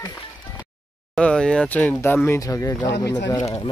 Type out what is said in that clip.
यहाँ चाहिँ दामी छ क्या गाउँको नजारा होइन।